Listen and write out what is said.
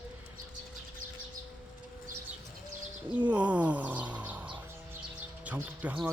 우와, 장독대 항아리.